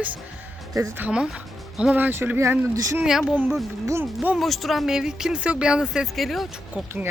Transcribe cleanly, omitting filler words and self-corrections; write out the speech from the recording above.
Dedi tamam. Ama ben şöyle bir anda düşünün ya, bomboş duran bir ev, kimse yok, bir anda ses geliyor. Çok korktum.